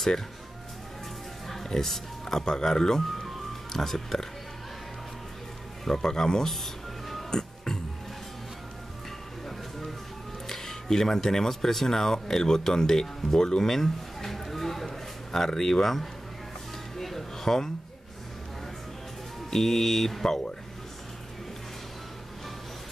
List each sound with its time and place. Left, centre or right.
1.7 s speech: centre
5.9 s speech: centre
6.5 s music: centre
7.2 s music: centre
10.4 s speech: centre
13.6 s a sound: centre
14.9 s speech: centre
16.9 s music: centre
19.5 s speech: centre